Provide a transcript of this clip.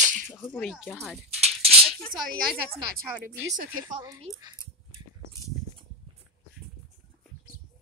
Holy God. Okay, sorry guys, that's not child abuse. Okay, follow me.